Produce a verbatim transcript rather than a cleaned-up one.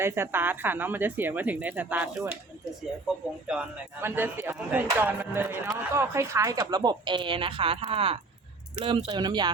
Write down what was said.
ไดสตาร์ทค่ะเนาะมันจะเสียมาถึงไดสตาร์ทด้วย มันจะเสียครบวงจรเลยครับ มันจะเสียครบวงจรมันเลยเนาะก็คล้ายๆกับระบบแอร์นะคะ ถ้า เริ่มเติมน้ำยา